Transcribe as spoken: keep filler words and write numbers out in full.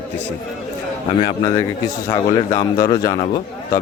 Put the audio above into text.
দেখতেছি। আমি আপনাদেরকে কিছু ছাগলের দাম দরও জানাবো। তবে।